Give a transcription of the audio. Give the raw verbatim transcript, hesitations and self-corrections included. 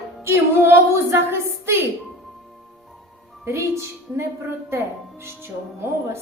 і мову захисти. Річ не про те, що мова.